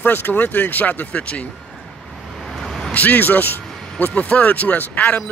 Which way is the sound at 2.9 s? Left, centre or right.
Left.